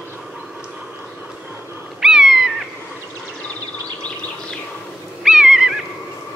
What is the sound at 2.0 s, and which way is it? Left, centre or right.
Cat, centre.